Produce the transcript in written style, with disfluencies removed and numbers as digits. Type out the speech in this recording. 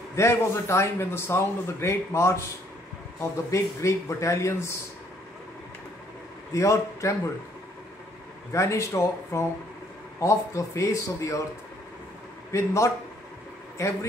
There was a time when the sound of the great march of the big Greek battalions, the earth trembled, vanished from off the face of the earth, with not every